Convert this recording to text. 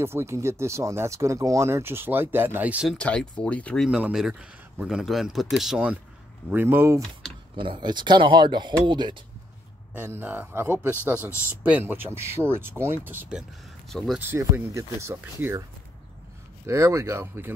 If we can get this on. That's going to go on there just like that, nice and tight, 43 millimeter. We're going to go ahead and put this on, remove. It's kind of hard to hold it, and I hope this doesn't spin, which I'm sure it's going to spin. So let's see if we can get this up here. There we go. We can.